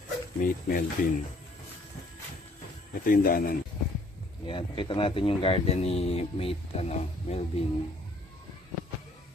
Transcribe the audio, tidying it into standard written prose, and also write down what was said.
Mate Melvin. Ito yung daanan. Ayan, kita natin yung garden ni Mate Melvin.